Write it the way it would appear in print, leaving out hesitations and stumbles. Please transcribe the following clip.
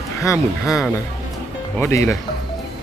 55,000นะ อ๋อดีเลย